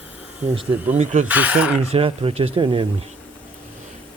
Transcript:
Gençler, bu mikrodiseksiyon unsinat prosesinde önemli.